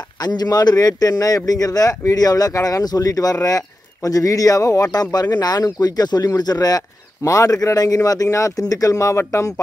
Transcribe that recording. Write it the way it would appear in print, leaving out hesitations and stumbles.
5 மாடு ரேட்டு என்ன எப்படிங்கிறத வீடியோவில் கடகான்னு சொல்லிட்டு வர்றேன். கொஞ்சம் வீடியோவை ஓட்டாமல் பாருங்கள், நானும் குயிக்காக சொல்லி முடிச்சிடுறேன். மாடு இருக்கிற இடம் எங்கேன்னு பார்த்தீங்கன்னா திண்டுக்கல் மாவட்டம்.